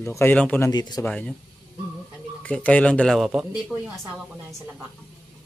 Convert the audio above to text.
Kayo lang po nandito sa bahay niyo? Kami lang. Kayo lang dalawa po? Hindi po, yung asawa ko na sa Labak.